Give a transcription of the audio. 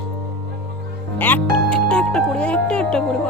একটা একটা করে, একটা একটা করে।